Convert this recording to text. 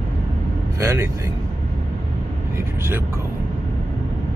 If anything, I need your zip code.